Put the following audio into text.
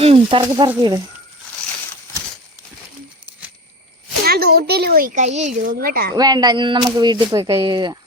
പറക്കി പറക്കിയിട്. ഞാൻ തോട്ടിൽ പോയി കൈ കഴുകും കേട്ടാ. വേണ്ട, നമുക്ക് വീട്ടിൽ പോയി കൈ.